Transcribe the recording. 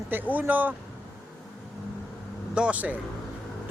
21, 12.